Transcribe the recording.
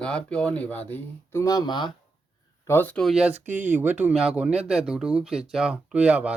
ကားပြောနေပါသည်။သူမမှာဒေါ်စတိုယက်စကီ၏ဝတ္ထုများကိုနှစ်သက်သူတစ်ဦးဖြစ်ကြောင်းတွေ့ရပါ။